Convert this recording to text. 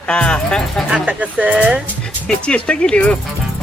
हा. आता कसं? चेष्टा केली हो.